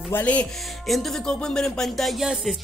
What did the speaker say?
¿Vale? Entonces, como pueden ver en pantalla, se